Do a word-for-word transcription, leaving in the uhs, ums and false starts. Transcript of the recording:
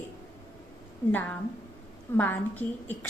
नाम मान की।